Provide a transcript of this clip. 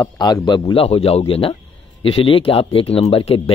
आप आग बबूला हो जाओगे ना, इसलिए कि आप एक नंबर के।